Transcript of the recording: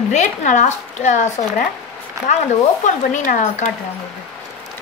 Rate நான் last சொல்கிறேன். வாங்க அந்த ஓப்பன் பண்ணி நான் காட்டுறேன் உங்களுக்கு.